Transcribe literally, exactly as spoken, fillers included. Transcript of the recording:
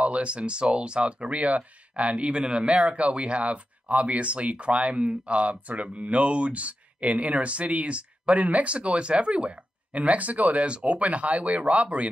In Seoul, South Korea, and even in America, we have obviously crime uh, sort of nodes in inner cities. But in Mexico, it's everywhere. In Mexico, there's open highway robbery.